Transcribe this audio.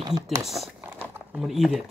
Eat this. I'm going to eat it.